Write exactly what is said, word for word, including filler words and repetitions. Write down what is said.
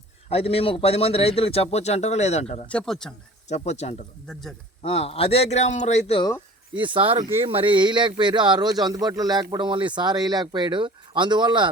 అయితే మేము ఒక పది మంది రైతులకు చెప్పొచ్చు అంటారా లేదంటారా? చెప్పొచ్చండి. చెప్పొచ్చు అంటారు. దర్జాగా. ఆ, అదే గ్రామం రైతు ఈ సారుకి మరి వేయలేకపోయారు. ఆ రోజు అందుబాటులో లేకపోవడం వల్ల ఈ సారు వేయలేకపోయాడు. అందువల్ల.